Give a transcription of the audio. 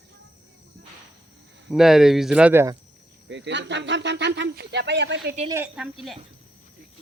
नाही रे, विजला त्या. थांब थांब थांब थांब थांब थांब, या पाय, या पाय, पेटेले, थांब तिले.